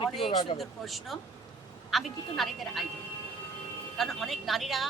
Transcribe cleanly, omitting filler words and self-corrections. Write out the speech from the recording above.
অনেক সুন্দর প্রশ্ন। আমি কিন্তু নারীদের আইডল, কারণ অনেক নারীরা।